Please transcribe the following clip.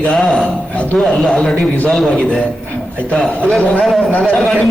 ಈಗ ಅದು ಅಲ್ಲ, ಆಲ್ರೆಡಿ ರಿಸಾಲ್ವ್ ಆಗಿದೆ, ಆಯ್ತಾ? ಇಲ್ಲ, ನಾನು ಸರ್, ನಾನು.